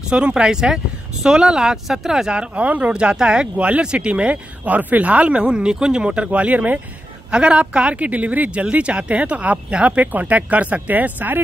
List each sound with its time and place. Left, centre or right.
0.1 s speech: right
2.3 s speech: right
2.9 s speech: right
7.2 s speech: right